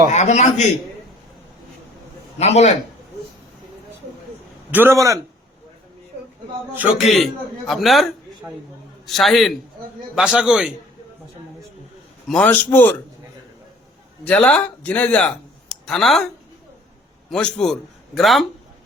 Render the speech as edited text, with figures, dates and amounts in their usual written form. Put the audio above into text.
আপনার নাম কি? নাম বলেন। জোরে বলেন। সখী। আপনার? শাহিন। বাসা কই? মহেশপুর, জেলা ঝিনাইদহ, থানা মহেশপুর, গ্রাম?